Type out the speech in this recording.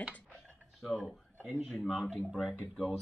So engine mounting bracket goes.